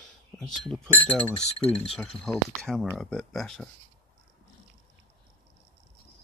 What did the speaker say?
I'm just going to put down the spoon so I can hold the camera a bit better.